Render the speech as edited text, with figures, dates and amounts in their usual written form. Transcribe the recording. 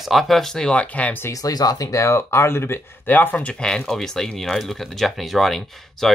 I personally like KMC sleeves. I think they are a little bit, they are from Japan, obviously, you know, looking at the Japanese writing. So